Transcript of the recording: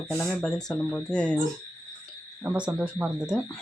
எல்லாமே பதில் சொல்லும்போது ரொம்ப சந்தோஷமாக இருந்தது.